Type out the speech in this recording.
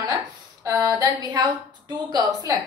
Then we have two curves അല്ലെ?